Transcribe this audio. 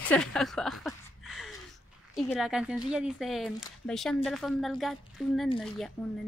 Guajos. Y que la cancioncilla dice: "Baixant de la Font del Gat, una noia, una